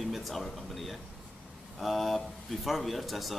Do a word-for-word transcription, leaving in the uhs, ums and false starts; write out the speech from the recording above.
We met our company, yeah. Uh, before we are just.